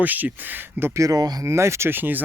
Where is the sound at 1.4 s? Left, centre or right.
Right.